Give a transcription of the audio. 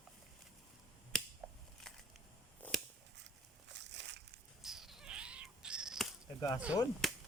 Tagason.